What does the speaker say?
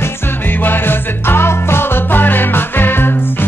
To me, why does it all fall apart in my hands?